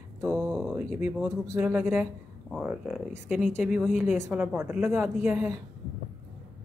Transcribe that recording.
तो ये भी बहुत खूबसूरत लग रहा है। और इसके नीचे भी वही लेस वाला बॉर्डर लगा दिया है।